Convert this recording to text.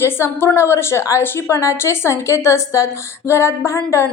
संपूर्ण वर्ष आळशीपणाचे संकेत असतात. घरात भांडण.